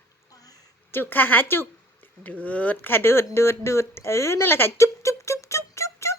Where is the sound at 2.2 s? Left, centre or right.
Centre.